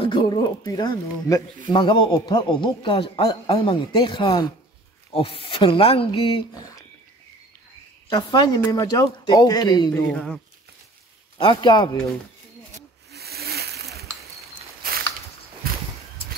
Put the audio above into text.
Goro o Pirano. Me mangava o phral o Lukáš, al mange te chan, o frnangi. Ta fajne, me ma džav te keren pe ja. Okej, no. Ake avel.